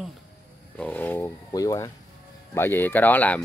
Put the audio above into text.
Ồ, quý quá. Bởi vì cái đó là.